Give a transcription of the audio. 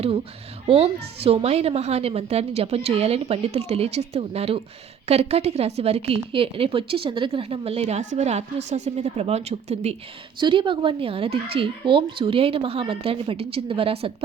ఓం సోమాయ నమః అనే మంత్రాన్ని జపం చేయాలని పండితులు తెలియజేస్తూ ఉన్నారు. కర్కాటక రాశి వారికి రేపు వచ్చే చంద్రగ్రహణం వల్ల ఈ రాశి వారి ఆత్మవిశ్వాసం మీద ప్రభావం చూపుతుంది. సూర్యభగవాన్ని ఆరాధించి ఓం సూర్యాయ నమః మంత్రాన్ని పఠించడం ద్వారా.